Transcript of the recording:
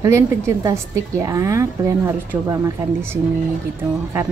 Kalian pencinta steak ya, kalian harus coba makan di sini gitu.